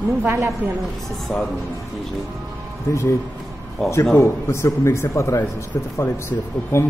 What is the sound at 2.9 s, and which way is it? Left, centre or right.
Speech, left.